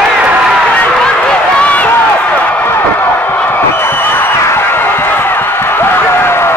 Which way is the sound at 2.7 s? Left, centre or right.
Left.